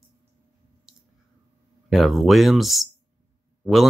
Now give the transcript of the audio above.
We have Williams.